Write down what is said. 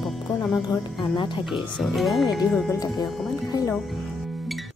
Popcorn আমাৰ ঘৰত অনা থাকে। চ' এয়া ৰেডি হৈ গ'ল, তাকে অকণমান খাই লওঁ।